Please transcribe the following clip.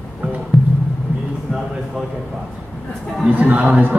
Me ensinaram na escola que é 4. Me ensinaram na escola.